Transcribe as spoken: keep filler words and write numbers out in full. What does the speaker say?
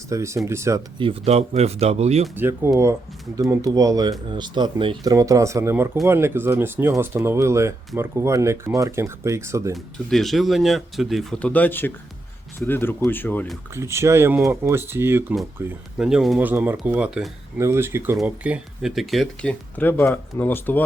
вісімдесят F W, з якого демонтували е, штатний термотрансферний маркувальник, замість нього встановили маркувальник Marking P X один. Сюди живлення, сюди фотодатчик, сюди друкуюча голівка. Включаємо ось цією кнопкою. На ньому можна маркувати невеличкі коробки, етикетки. Треба налаштувати.